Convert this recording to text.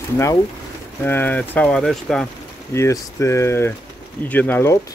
Finału. Cała reszta idzie na lot.